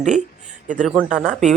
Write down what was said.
ఎదురుగుంటాన.